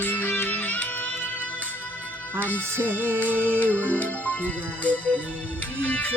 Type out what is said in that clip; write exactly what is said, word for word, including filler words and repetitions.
밤새워 비가 내리죠.